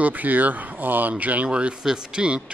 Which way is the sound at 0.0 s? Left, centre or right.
Right.